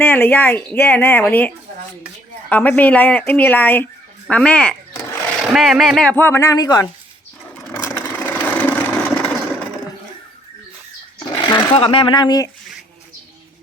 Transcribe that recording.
แน่เลยย่าแย่แน่วันนี้ เอาไม่มีอะไรไม่มีอะไร มาแม่ แม่กับพ่อมานั่งนี่ก่อน มาพ่อกับแม่มานั่งนี่